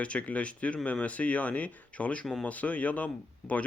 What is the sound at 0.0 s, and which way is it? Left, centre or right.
Speech, left.